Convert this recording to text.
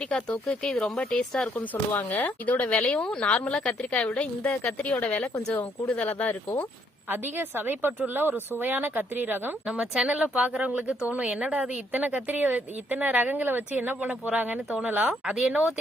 கத்திரிக்காய் தொக்குக்கு இது ரொம்ப டேஸ்டா இருக்கும்னு சொல்லுவாங்க. இதோட விலையும் நார்மலா கத்திரிக்காயை விட இந்த கத்திரியோட விலை கொஞ்சம் கூடுதலா தான் இருக்கும். அதிக சதைப்பற்றுள்ள ஒரு சுவையான கத்திரி ரகம். நம்ம சேனல்ல பாக்குறவங்களுக்கு தோணும், என்னடா அது இத்தனை கத்திரி இத்தனை ரகங்களை வச்சு என்ன பண்ண போறாங்கன்னு தோணலாம். அது என்னவோ.